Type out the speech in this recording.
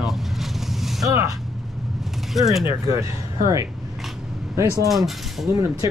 They're in there good. All right, nice long aluminum tick.